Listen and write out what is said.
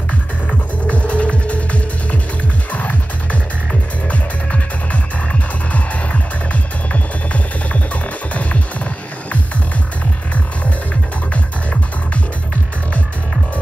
(no speech)